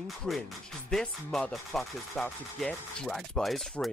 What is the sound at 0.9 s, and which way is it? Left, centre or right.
Rub, centre.